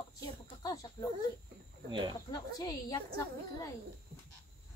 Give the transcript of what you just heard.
Che' pa kaqaj xaq loq' che'. Ya. Kaqloq' che' y ya ktzaq b'ik la' y.